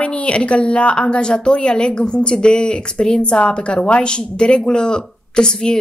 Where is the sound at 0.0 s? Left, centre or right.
Left.